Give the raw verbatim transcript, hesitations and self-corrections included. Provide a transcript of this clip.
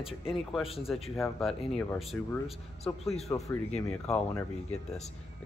Answer any questions that you have about any of our Subarus, so please feel free to give me a call whenever you get this.